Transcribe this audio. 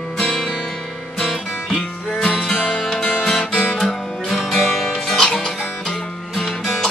Ethan's coming up real close. I'm gonna nip him.